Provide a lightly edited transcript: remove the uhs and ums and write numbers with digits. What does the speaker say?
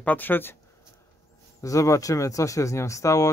Patrzeć. Zobaczymy, co się z nią stało.